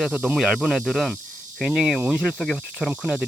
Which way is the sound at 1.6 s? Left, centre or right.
Centre.